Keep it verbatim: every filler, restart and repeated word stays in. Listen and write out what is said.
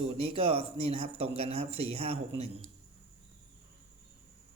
สูตรนี้ก็นี่นะครับตรงกันนะครับสี่ห้าหกหนึ่ง